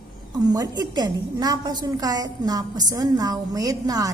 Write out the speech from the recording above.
अंमल इत्यादी. नापासून काय? नापसंत, नाउमेद, ना.